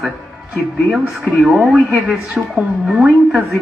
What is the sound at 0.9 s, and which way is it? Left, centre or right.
Speech, centre.